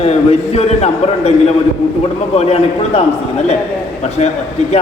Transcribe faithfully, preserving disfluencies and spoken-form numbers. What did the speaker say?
വലിയൊരു നമ്പർ ഉണ്ടെങ്കിലും ഒരു കൂട്ടുകുടുംബം പോലെയാണ് ഇപ്പോഴും താമസിക്കുന്നത്, അല്ലേ? പക്ഷേ ഒറ്റയ്ക്ക്.